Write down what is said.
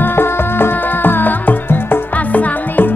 Asani.